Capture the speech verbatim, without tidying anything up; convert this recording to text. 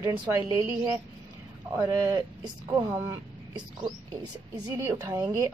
Wooden soil ले ली है और इसको हम इसको इजीली उठाएंगे।